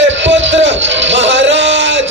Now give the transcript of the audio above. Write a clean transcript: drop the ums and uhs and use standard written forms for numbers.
पुत्र महाराज।